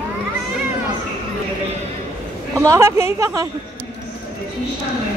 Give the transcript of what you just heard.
अमारा गई कहाँ?